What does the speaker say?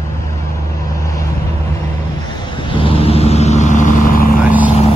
Nice.